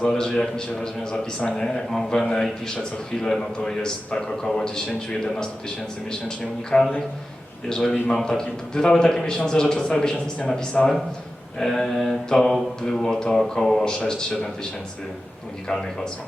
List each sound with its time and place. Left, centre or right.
0.1 s a man's voice: centre
15.6 s a man's voice: centre